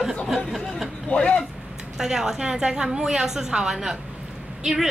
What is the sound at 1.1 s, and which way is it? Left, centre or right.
Speech, left.